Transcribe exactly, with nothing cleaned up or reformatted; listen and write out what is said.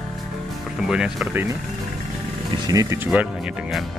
Pertumbuhannya seperti ini. Di sini dijual hanya dengan